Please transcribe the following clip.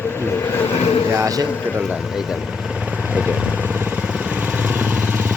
যা আসে টোটালটা এই দাম এইটা।